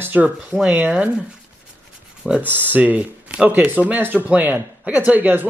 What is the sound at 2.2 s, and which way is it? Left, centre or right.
Speech, centre.